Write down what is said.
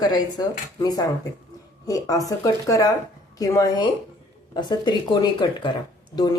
करायचं मी सांगते. हे असं कट करा किंवा हे असं त्रिकोणी कट करा, दोन्ही.